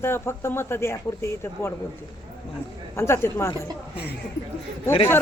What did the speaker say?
तर फक्त मतं द्यापुरते इथं गोड बोलते आणि जातेत माघारी.